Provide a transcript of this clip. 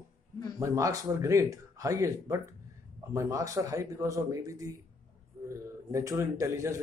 My marks were great, highest, but my marks are high because of maybe the natural intelligence.